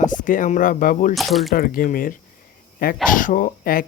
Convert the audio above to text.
আজকে আমরা বাবুল শোল্টার গেমের 101।